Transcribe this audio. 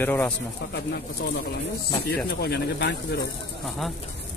Beraverasizmi? Faqat naqdga savdo qilamiz. Naqdga. Yetmay qolganiga bank beramiz. Aha.